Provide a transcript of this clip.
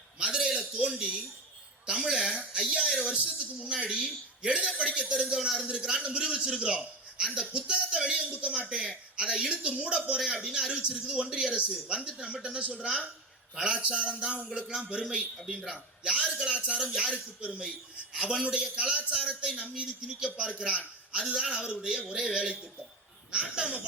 மதுரையில தோண்டி தமிழை 5000 வருஷத்துக்கு முன்னாடி எழுத படிக்க தெரிஞ்சவனா இருந்திருக்கிறான்னு நிரூபிச்சிருக்கிறோம். அந்த புத்தகத்தை வெளியே கொடுக்க மாட்டேன், அதை இழுத்து மூட போறேன் அப்படின்னு அறிவிச்சிருக்குது ஒன்றிய அரசு. வந்துட்டு நம்மகிட்ட என்ன சொல்றான்? கலாச்சாரம் தான் உங்களுக்கெல்லாம் பெருமை அப்படின்றான். யாரு கலாச்சாரம், யாருக்கு பெருமை? அவனுடைய கலாச்சாரத்தை நம் மீது திணிக்க பார்க்கிறான். அதுதான் அவருடைய ஒரே வேலை திட்டம். நாட்டாம.